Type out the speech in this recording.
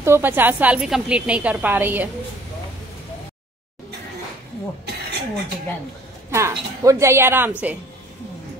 तो 50 साल भी कंप्लीट नहीं कर पा रही है। हाँ, उठ जाइए आराम से।